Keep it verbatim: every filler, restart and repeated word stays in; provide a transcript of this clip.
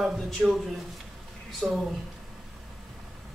Of the children. So.